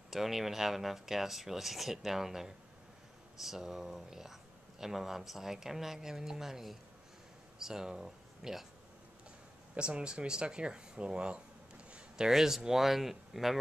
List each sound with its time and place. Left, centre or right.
0.1 s speech: centre
9.8 s speech: centre
12.3 s speech: centre